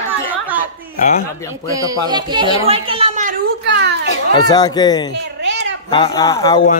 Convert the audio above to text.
¿Ah? Es que es igual que la Maruca. O sea que... Guerrera.